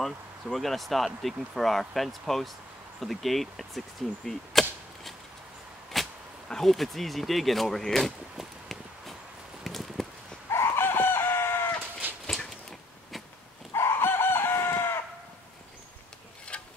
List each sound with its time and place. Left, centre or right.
0.0 s speech: centre
4.3 s chop: centre
5.9 s arrow: centre
6.5 s speech: centre
9.6 s a sound: centre
10.5 s chicken: left
12.0 s horse: right
13.7 s chicken: left
16.5 s a sound: left